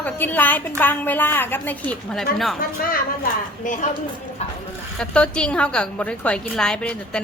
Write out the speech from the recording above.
ก็กินหลายเป็นบางเวลากับในคลิปอะไรพี่น้อง มันมา มันว่าแม่เฮาลืมกินข้าวมันว่า แต่ตัวจริงเฮาก็บ่ได้ค่อยกินหลายไปเลยแต่